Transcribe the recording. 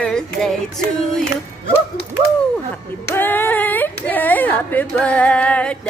Birthday to you. Woo, woo. Happy birthday, happy birthday.